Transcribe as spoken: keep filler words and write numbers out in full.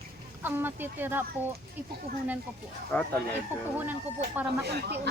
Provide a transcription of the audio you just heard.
Ang matitira po, ipupuhunan ko po. Ah, talaga. Ipupuhunan ko po para maunti.